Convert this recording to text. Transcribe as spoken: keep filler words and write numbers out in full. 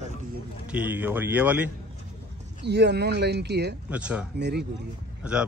ठीक है। और ये वाली? ये अननोन लाइन की है। अच्छा, मेरी घोड़ी है। अच्छा।